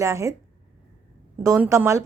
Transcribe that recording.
आहेत. 2 तमाल.